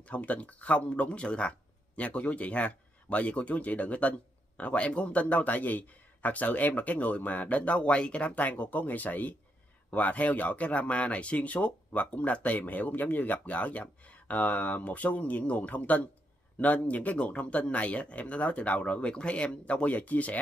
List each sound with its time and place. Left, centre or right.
0.1 s speech: left